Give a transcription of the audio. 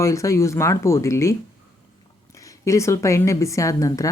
Oil ಸಹ use ಮಾಡ್ಬೋದು. ಇಲ್ಲಿ ಸ್ವಲ್ಪ ಎಣ್ಣೆ ಬಿಸಿ ಆದ ನಂತರ.